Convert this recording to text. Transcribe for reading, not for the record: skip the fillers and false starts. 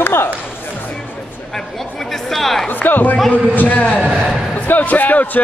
Come up. I have 1 point this side. Let's go. Point goes to Chad. Let's go, Chad. Let's go, Chad.